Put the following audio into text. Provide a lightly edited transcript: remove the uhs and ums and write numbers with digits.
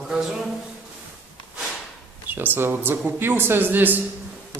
Покажу. Сейчас я вот закупился здесь.